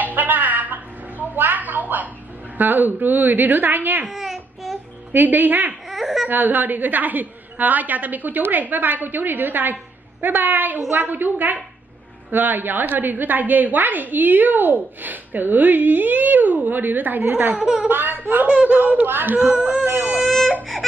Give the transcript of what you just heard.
Cái nó hàm nó quá xấu rồi. Ừ, đi rửa tay nha. Đi đi ha. Ừ thôi đi rửa tay. Thôi chào tạm biệt cô chú đi. Bye bye cô chú, đi rửa tay. Bye bye. Ừ, qua cô chú một cái. Rồi giỏi, thôi đi rửa tay, ghê quá đi yêu. Trời ơi yêu. Thôi đi rửa tay, đi rửa tay. Quá xấu, xấu quá, xấu rồi tiêu rồi.